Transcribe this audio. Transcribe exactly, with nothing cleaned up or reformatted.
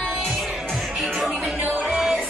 He don't even notice.